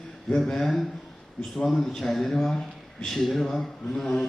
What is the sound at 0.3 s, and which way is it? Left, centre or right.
Speech, centre.